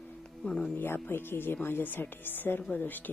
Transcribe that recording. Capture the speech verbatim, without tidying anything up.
म्हणून यापैकी जे माझ्यासाठी सर्व दृष्टीने.